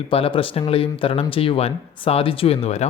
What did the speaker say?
പല പ്രശ്നങ്ങളെയും തരണം ചെയ്യുവാൻ സാധിച്ചു എന്ന് വരാം.